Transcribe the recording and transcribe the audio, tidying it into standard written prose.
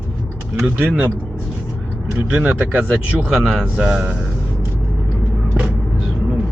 Людина така зачухана за. Ну,